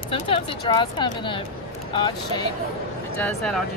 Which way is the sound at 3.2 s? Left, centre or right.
Centre.